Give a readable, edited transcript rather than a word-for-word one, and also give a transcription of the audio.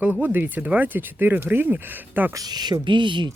Колгот, дивіться, 24 гривні. Так що біжіть.